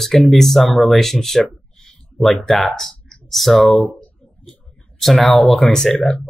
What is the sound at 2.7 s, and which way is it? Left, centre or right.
Speech, centre.